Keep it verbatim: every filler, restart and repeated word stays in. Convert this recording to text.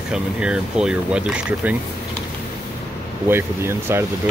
Come in here and pull your weather stripping away for the inside of the door.